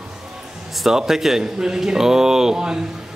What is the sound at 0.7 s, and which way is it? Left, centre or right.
Speech, centre.